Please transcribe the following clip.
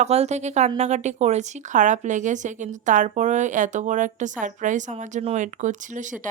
সকাল থেকে কান্নাকাটি করেছি, খারাপ লেগেছে, কিন্তু তারপরে এত বড় একটা সারপ্রাইজ আমার জন্য ওয়েট করছিল, সেটা।